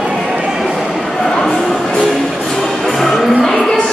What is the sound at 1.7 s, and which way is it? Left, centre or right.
Music, left.